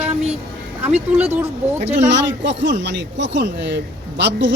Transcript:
আমি তুলে ধরবো। একজন নারী কখন, মানে কখন বাধ্য।